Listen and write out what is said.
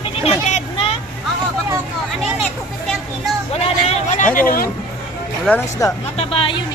Bili natin, Edna. Oo, bakoko. Ano yun eh, 250 ang kilo. Wala na, wala Ay, na nun. Wala nang isda. Mataba yun.